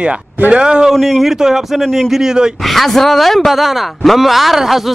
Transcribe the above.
Ilaahow nin hirtoy habsana niingiliidoy. Xasradayn badana ma mucaarad.